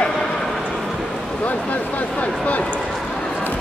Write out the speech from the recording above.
Встань, встань, встань, встань, встань.